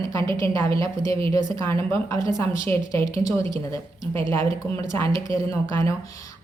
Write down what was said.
കണ്ടിട്ടുണ്ടാവില്ല. പുതിയ വീഡിയോസ് കാണുമ്പം അവരുടെ സംശയമായിട്ടായിരിക്കും ചോദിക്കുന്നത്. അപ്പോൾ എല്ലാവർക്കും നമ്മുടെ ചാനലിൽ കയറി നോക്കാനോ.